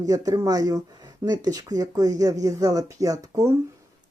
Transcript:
Я тримаю ниточку, якою я в'язала п'ятку.